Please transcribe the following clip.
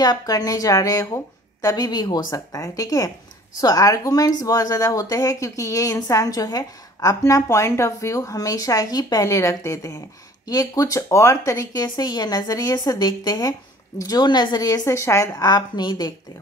आप करने जा रहे हो तभी भी हो सकता है, ठीक है। सो आर्गुमेंट्स बहुत ज़्यादा होते हैं क्योंकि ये इंसान जो है अपना point of view हमेशा ही पहले रख देते हैं। ये कुछ और तरीके से या नज़रिए से देखते हैं जो नज़रिए से शायद आप नहीं देखते।